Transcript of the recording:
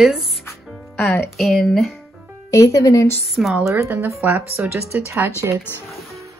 Is in 1/8 of an inch smaller than the flap, so just attach it.